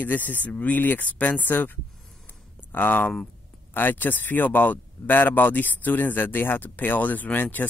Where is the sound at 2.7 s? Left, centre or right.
Left.